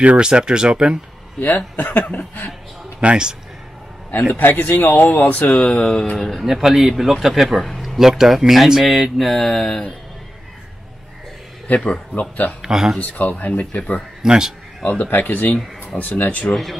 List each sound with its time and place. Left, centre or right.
0.2 s speech: right
1.8 s speech: left
3.0 s speech: right
4.3 s speech: left
5.1 s speech: left
5.6 s speech: centre
6.4 s speech: centre
7.6 s a sound: centre
8.0 s speech: centre
11.6 s speech: left
12.6 s speech: centre
13.0 s speech: left
14.2 s speech: centre
15.0 s speech: left